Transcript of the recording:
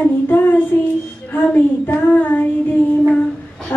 तासी हमें तारी दे माँ।